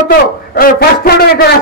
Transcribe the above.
তো পাসপোর্টে এটা।